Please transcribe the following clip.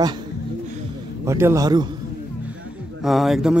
होटलहरू एकदमै।